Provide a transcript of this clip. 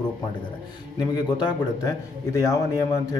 Group ಮಾಡಿದ್ದಾರೆ. ನಿಮಗೆ ಗೊತ್ತಾಗ್ಬಿಡುತ್ತೆ ಇದು ಯಾವ ನಿಯಮ ಅಂತ.